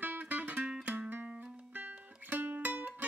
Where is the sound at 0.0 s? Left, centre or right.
Right.